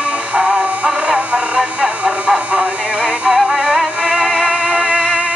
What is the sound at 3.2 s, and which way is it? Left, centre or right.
Music, centre.